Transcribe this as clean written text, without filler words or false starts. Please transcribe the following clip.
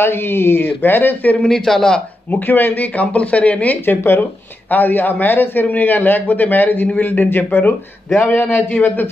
ఈ marriage ceremony చాలా ముఖ్యమైనది, కంపల్సరీ అని చెప్పారు. అది ఆ మ్యారేజ్ సెరమనీ కానీ లేకపోతే మ్యారేజ్ ఇన్వాలిడ్ అని చెప్పారు. దేవయానాచి.